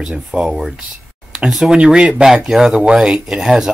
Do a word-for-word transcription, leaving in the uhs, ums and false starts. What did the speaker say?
And forwards. And so when you read it back the other way, it has an